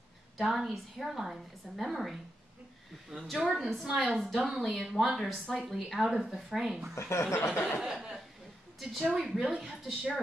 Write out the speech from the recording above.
Donnie's hairline is a memory. Jordan smiles dumbly and wanders slightly out of the frame. Did Joey really have to share